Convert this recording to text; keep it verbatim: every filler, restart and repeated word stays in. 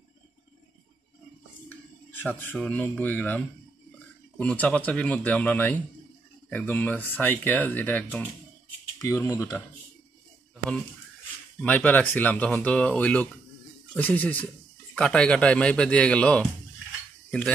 সাতশো নব্বই গ্রাম। কোনো চাপাচাপির মধ্যে আমরা নাই, একদম সাইকা, যেটা একদম পিওর মধুটা। যখন মাইপা রাখছিলাম তখন তো ওই লোক ওই কাটায় কাটায় মাইপা দিয়ে গেল, কিন্তু।